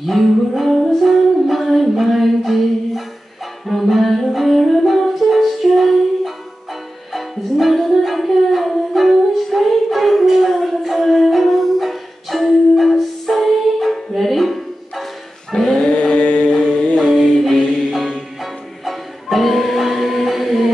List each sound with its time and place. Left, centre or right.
0.0 s music: centre
7.9 s a sound: centre
10.5 s music: centre
15.8 s chant: left
17.9 s music: centre